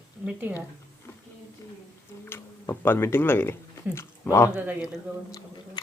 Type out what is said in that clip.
Meeting आहे. पप्पा मीटिंगला गेले. वा. गेले.